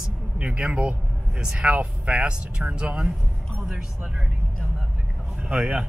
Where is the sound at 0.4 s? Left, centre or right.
Right.